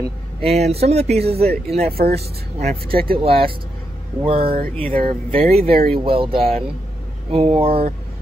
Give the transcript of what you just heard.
And some of the pieces that in that first, when I checked it last, were either very, very well done or